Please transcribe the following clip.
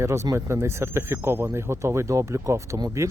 Розмитнений, сертифікований, готовий до обліку автомобіль.